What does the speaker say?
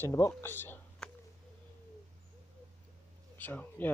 In the box. So yeah.